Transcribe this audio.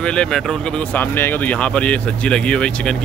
Metro के बिल्कुल सामने आएंगे तो यहाँ पर ये सब्जी लगी हुई है भाई चिकन की।